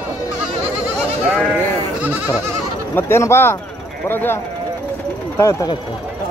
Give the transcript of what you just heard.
ನಮಸ್ಕಾರ. ಮತ್ತೇನಪ್ಪ ಬರೋಜ? ತಗೋ ತಗೋ.